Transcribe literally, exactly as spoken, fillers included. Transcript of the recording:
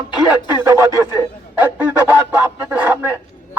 কি একত্রিশ দফা দিয়েছে? একত্রিশ দফা তো আপনাদের সামনে।